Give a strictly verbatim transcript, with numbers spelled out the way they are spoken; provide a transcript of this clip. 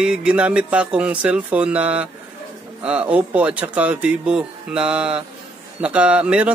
Ginamit pa akong cellphone na uh, Oppo at saka Vivo na naka meron.